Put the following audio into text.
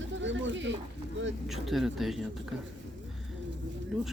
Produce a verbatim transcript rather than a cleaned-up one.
Чотири тижні така. Льошка.